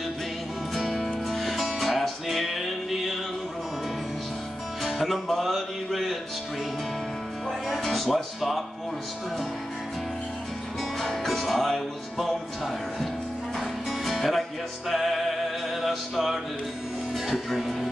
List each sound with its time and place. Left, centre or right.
0.7 s music: centre
4.8 s music: centre
7.8 s music: centre
11.0 s music: centre
13.6 s music: centre